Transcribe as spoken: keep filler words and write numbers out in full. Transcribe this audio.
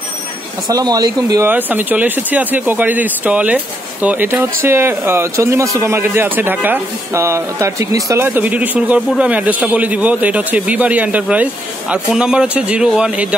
আসসালামু আলাইকুম ভিউয়ার্স, আমি চলে এসেছি আজকে কোকারিজের স্টলে। তো এটা হচ্ছে চন্দ্রিমা সুপার মার্কেট যে আছে ঢাকা, তার ঠিক নিচতলায়। তো ভিডিওটি শুরু করার পূর্বে আমি অ্যাড্রেসটা বলে দিব। তো এটা হচ্ছে বিবাড়ি এন্টারপ্রাইজ, আর ফোন নাম্বার হচ্ছে zero one eight.